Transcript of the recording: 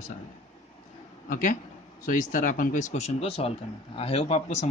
Okay, सो इस तरह अपन को इस क्वेश्चन को सॉल्व करना था। I hope आपको समझ।